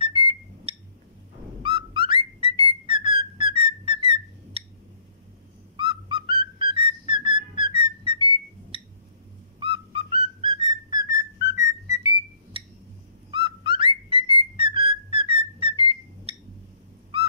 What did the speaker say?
(no speech)